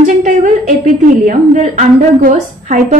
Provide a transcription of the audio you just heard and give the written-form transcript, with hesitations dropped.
Conjunctival epithelium will undergo